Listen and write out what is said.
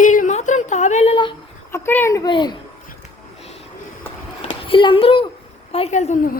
వీళ్ళు మాత్రం తాబేళ్ళలా అక్కడే ఉండిపోయారు. వీళ్ళందరూ పైకి వెళ్తున్నారు.